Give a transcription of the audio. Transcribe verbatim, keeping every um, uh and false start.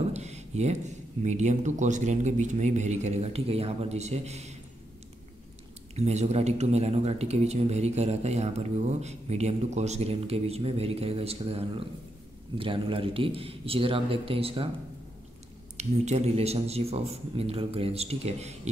ये medium to coarse grain के बीच में ही वेरी करेगा, ठीक है। यहाँ पर जैसे मेसोक्राटिक टू मेलानोक्राटिक के बीच में वेरी कर रहा था, यहाँ पर भी वो medium to coarse grain के बीच में वेरी करेगा इसका ग्रैनुलरिटी। इसी तरह आप देखते हैं इसका mutual relationship of mineral grains, ठीक है।